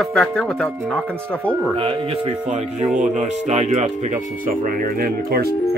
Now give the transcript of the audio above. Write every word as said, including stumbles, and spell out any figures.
Back there without knocking stuff over. Uh, it gets to be fun because you will notice I do have to pick up some stuff around here. And then, of course, I